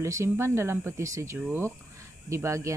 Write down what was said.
Boleh simpan dalam peti sejuk di bahagian.